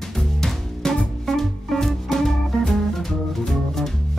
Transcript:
(no speech)